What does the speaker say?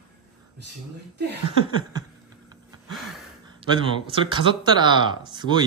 しんどいって。まあでも、それ飾ったら、すごい。